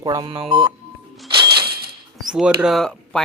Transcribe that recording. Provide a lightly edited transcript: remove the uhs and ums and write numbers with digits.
ಕೊಡಮ್ ನಾವು. 4.